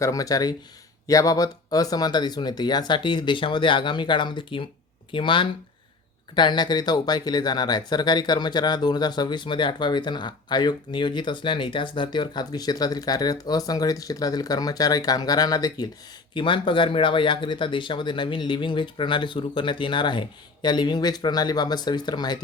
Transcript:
कर्मचारी याबाबत असमानता दिसून येते. यासाठी देशामध्ये आगामी काळामध्ये किमान टाळण्याकरिता उपाय केले जाणार आहेत. सरकारी कर्मचाऱ्यांना 2026मध्ये आठवा वेतन आयोग नियोजित असल्याने त्याच धर्तीवर खाजगी क्षेत्रातील कार्यरत असंघटित क्षेत्रातील कर्मचारी कामगारांना देखील किमान पगार मिळावा याकरिता देशामध्ये नवीन लिव्हिंग वेज प्रणाली सुरू करण्यात येणार आहे. या लिव्हिंग वेज प्रणालीबाबत सविस्तर माहिती.